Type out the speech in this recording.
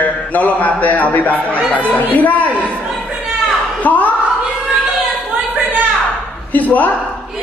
No lo maten. I'll be back in like 5 seconds. You guys. Huh? He's bringing his boyfriend out. He's what?